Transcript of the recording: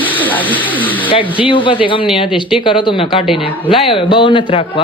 કંઈક જી ઉપરથી કંપની હતી, સ્ટીકર હતું, મેં કાઢી નાખ્યું. લાય હવે બહુ નથી રાખવા.